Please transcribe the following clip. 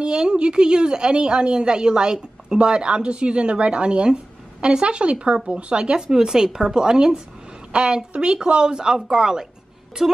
Onion, you could use any onions that you like, but I'm just using the red onions. And it's actually purple, so I guess we would say purple onions. And 3 cloves of garlic. To